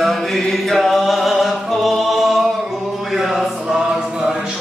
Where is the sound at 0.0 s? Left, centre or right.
Centre.